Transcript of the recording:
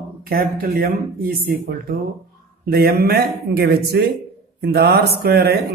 Capital M is equal to இந்த எம்மை இங்கே வச்சு இந்த ஆர் ஸ்கொயரை.